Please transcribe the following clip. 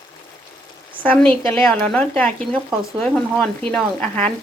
ซ้ำนี่ก็แล้วแล้วเนาะจ้ากินกับข้าวสวยฮ้อนๆพี่น้องอาหาร